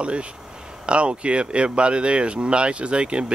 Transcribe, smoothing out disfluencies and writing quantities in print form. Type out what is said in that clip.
I don't care if everybody there is nice as they can be.